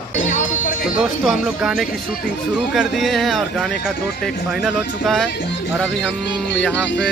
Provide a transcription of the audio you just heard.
तो दोस्तों हम लोग गाने की शूटिंग शुरू कर दिए हैं और गाने का 2 टेक फाइनल हो चुका है और अभी हम यहाँ पे।